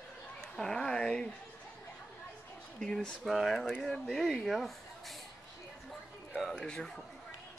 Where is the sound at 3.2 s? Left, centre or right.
Centre.